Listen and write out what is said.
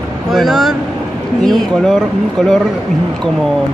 Color. Bueno, tiene un color como.